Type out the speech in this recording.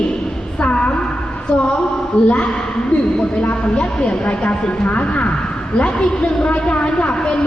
3 2 และ 1 หมดเวลาขออนุญาตเปลี่ยนรายการสินค้าค่ะ และอีกหนึ่งรายการค่ะเป็น